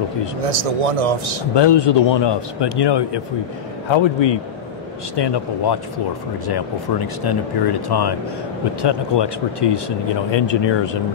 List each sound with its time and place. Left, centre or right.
0.4 s speech: right
1.5 s speech: left